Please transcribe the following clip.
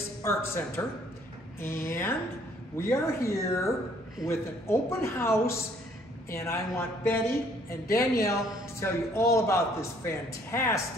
Art Center, and we are here with an open house, and I want Betty and Danielle to tell you all about this fantastic